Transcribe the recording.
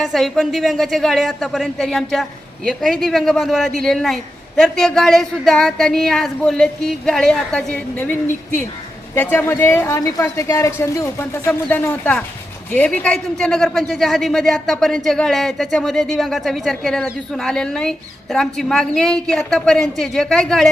असावी, पण दिव्यांगाचे गाळे आतापर्यंत त्यांनी आमच्या एकही दिव्यांग बांधवाला दिलेले नाहीत. तर ते गाळेसुद्धा त्यांनी आज बोललेत की गाळे आता जे नवीन निघतील त्याच्यामध्ये आम्ही 5% आरक्षण देऊ, पण तसा मुद्दा नव्हता. जे बी काही तुमच्या नगरपंचायतच्या हद्दीमध्ये आत्तापर्यंतचे गाळे आहेत त्याच्यामध्ये दिव्यांगाचा विचार केलेला दिसून आलेला नाही. तर आमची मागणी आहे की आत्तापर्यंतचे जे काही गाळे